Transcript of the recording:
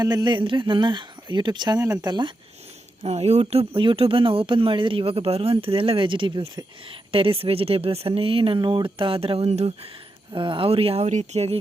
ಅಲ್ಲಲ್ಲೇ ಅಂದರೆ ನನ್ನ ಯೂಟ್ಯೂಬ್ ಚಾನಲ್ ಅಂತಲ್ಲ, ಯೂಟ್ಯೂಬನ್ನು ಓಪನ್ ಮಾಡಿದರೆ ಇವಾಗ ಬರುವಂಥದ್ದೆಲ್ಲ ವೆಜಿಟೇಬಲ್ಸೇ, ಟೆರಿಸ್ ವೆಜಿಟೇಬಲ್ಸನ್ನೇ ನಾನು ನೋಡ್ತಾ ಅದರ ಒಂದು ಅವರು ಯಾವ ರೀತಿಯಾಗಿ.